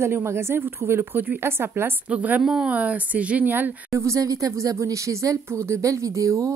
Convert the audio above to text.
Allez au magasin, vous trouvez le produit à sa place. Donc vraiment, c'est génial. Je vous invite à vous abonner chez elle pour de belles vidéos.